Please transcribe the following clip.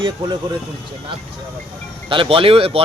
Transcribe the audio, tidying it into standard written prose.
কোলে করে তুলছে, নাচছে আমার। তাহলে বলিউড।